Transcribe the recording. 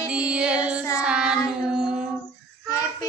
Dear Sanu. Happy.